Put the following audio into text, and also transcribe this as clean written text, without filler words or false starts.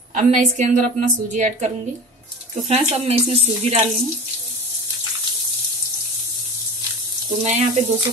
अब मैं इसके अंदर अपना सूजी ऐड करूंगी। तो फ्रेंड्स, अब मैं इसमें सूजी डाल रही हूँ। तो मैं यहाँ पे 200